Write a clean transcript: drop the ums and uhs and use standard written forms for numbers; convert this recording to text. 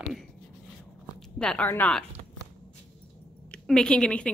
that are not making anything.